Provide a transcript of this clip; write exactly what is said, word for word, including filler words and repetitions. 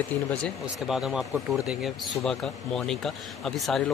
तीन बजे, उसके बाद हम आपको टूर देंगे सुबह का, मॉर्निंग का। अभी सारे लोग।